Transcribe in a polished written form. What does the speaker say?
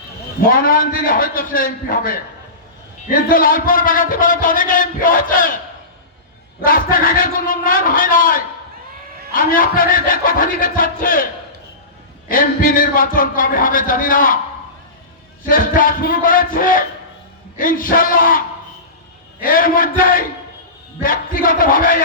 মনোনয়ন দিলে হয়তো সে এমপি হবে, কিন্তু লালপুর বাগাতিপাড়াতে অনেকে এমপি হয়েছে, রাস্তাঘাটের কোনো উন্নয়ন হয় নাই। আমি আপনাদেরকে কথা দিতে চাচ্ছি, এমপি নির্বাচন কবে হবে জানি না, চেষ্টা শুরু করেছি, ইনশাল্লাহ এর মধ্যেই ব্যক্তিগতভাবে।